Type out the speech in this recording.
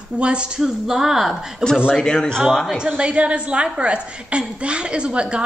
Was to love. To lay down his life. To lay down his life for us. And that is what God